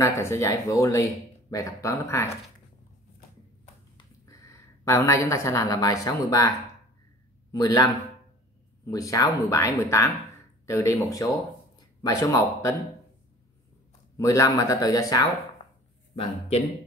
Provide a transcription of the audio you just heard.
Nay thầy sẽ giải Vũ Ly bài tập toán lớp 2. Bài hôm nay chúng ta sẽ làm là bài 63, 15, 16, 17, 18 trừ đi một số. Bài số 1 tính 15 mà ta trừ ra 6 bằng 9.